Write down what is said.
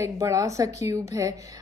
एक बड़ा सा क्यूब है।